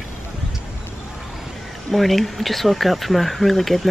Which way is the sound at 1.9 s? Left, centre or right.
Centre.